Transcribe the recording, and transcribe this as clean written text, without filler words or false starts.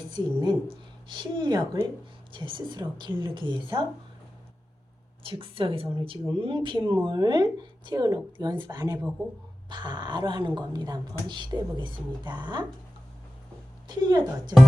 수 있는 실력을 제 스스로 기르기 위해서 즉석에서 오늘 지금 빗물 채워놓고 연습 안 해보고 바로 하는 겁니다. 한번 시도해 보겠습니다. 틀려도 어쩔.